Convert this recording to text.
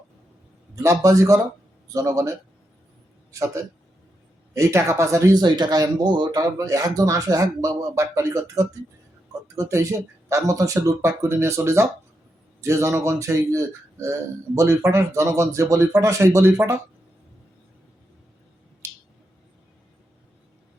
লাভবাজি করো জনগণের সাথে। এই টাকা পাচার হয়েছে, এই টাকা আনবো, ওটা একজন আসে, এক বাটপারি করতে করতে করতে করতে এসে তার মতন সে লুটপাট করে নিয়ে চলে যাও। যে জনগণ সেই বলির পাঠা, জনগণ যে বলির পাঠা সেই বলির পাঠা।